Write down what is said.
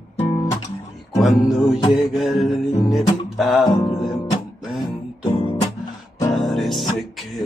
Y cuando llega el inevitable momento, parece que